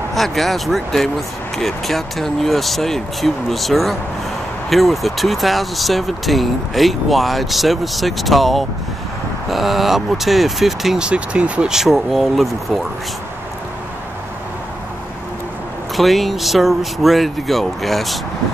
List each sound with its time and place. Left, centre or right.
0.1 s speech: centre
11.1 s speech: centre
11.7 s speech: centre
16.0 s speech: centre